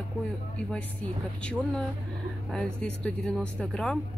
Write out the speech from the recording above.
Такую иваси копченую. Здесь 190 грамм.